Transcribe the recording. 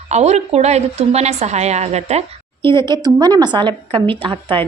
ಅವ್ರಿಗೆ ಕೂಡ ಇದು ತುಂಬಾ ಸಹಾಯ ಆಗುತ್ತೆ. ಇದಕ್ಕೆ ತುಂಬಾ ಮಸಾಲೆ ಕಮ್ಮಿ ಹಾಕ್ತಾ.